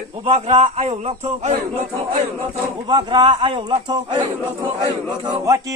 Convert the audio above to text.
Bubagra ayuk lokthung. Ayuk lokthung, ayuk lokthung. Bubagra ayuk lokthung. Ayuk lokthung, ayuk lokthung. YTF.